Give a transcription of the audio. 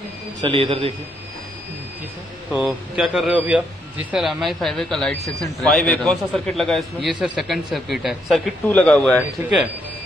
चलिए इधर देखिए। जी सर। तो क्या कर रहे हो अभी आप? जी सर, MI 5A का light section 5A कौन सा सर्किट लगा है इसमें? ये sir second circuit है। सर्किट 2 लगा हुआ है, ठीक है।